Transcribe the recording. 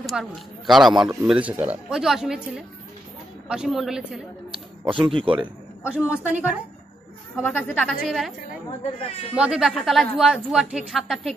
পারবো না। কারা মেরেছে কারা? ওই যে অসীমের ছেলে, অসীম মণ্ডলের ছেলে। অসীম কি করে? অসীম মস্তানি করে, সবার কাছে টাকা চেয়ে বেড়ায়, মদের ব্যবসা চালায়, জুয়া ঠেক, সাতটার ঠেক।